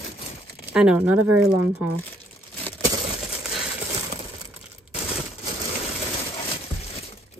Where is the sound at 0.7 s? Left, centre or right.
Centre.